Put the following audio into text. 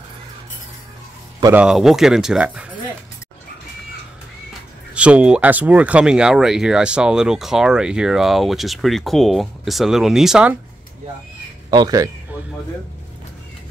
But we'll get into that. So as we were coming out right here, I saw a little car right here, which is pretty cool. It's a little Nissan? Yeah. Okay. Old model.